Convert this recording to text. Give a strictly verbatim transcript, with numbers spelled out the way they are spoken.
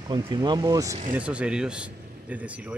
Continuamos en estos cerrillos desde Siloé.